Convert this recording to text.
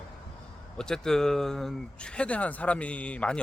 어쨌든 최대한 사람이 많이.